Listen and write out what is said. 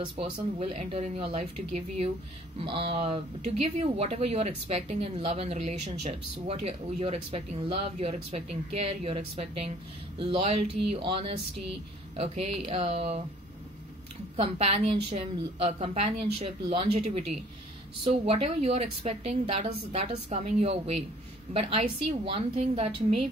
This person will enter in your life to give you whatever you are expecting in love and relationships. What you're expecting love, you're expecting care, you're expecting loyalty, honesty, okay, companionship, longevity. So whatever you are expecting, that is coming your way. But I see one thing that may